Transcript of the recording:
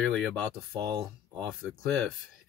Nearly about to fall off the cliff.